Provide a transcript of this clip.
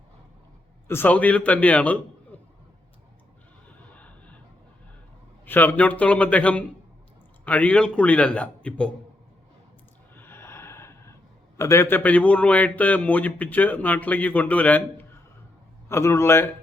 സൗദിയിൽ തന്നെയാണ്. പക്ഷെ അറിഞ്ഞിടത്തോളം അദ്ദേഹം അഴികൾക്കുള്ളിലല്ല ഇപ്പോൾ. അദ്ദേഹത്തെ പരിപൂർണമായിട്ട് മോചിപ്പിച്ച് നാട്ടിലേക്ക് കൊണ്ടുവരാൻ അതിനുള്ള